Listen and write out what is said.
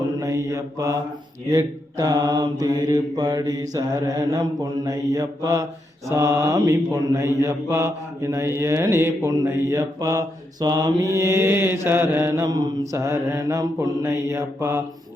பொன்னையப்பா. எட்டாம் திருப்படி சரணம் பொன்னையப்பா. சாமி பொன்னையப்பா, இணையனே பொன்னையப்பா, சுவாமியே சரணம் சரணம் பொன்னையப்பா.